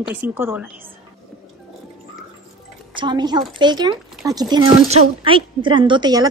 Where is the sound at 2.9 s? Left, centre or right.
Centre.